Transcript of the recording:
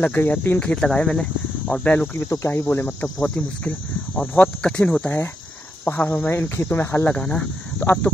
लग गई है, 3 खेत लगाए मैंने। और बैलों की भी तो क्या ही बोले, मतलब बहुत ही मुश्किल और बहुत कठिन होता है पहाड़ों में इन खेतों में हल लगाना। तो अब तो।